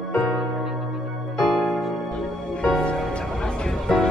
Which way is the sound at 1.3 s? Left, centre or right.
Centre.